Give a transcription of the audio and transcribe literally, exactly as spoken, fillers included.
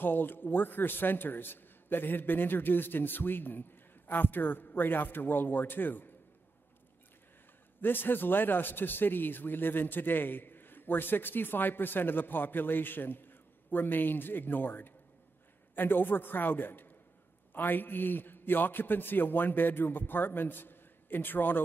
Called worker centers that had been introduced in Sweden after, right after World War Two. This has led us to cities we live in today where sixty-five percent of the population remains ignored and overcrowded, that is the occupancy of one-bedroom apartments in Toronto.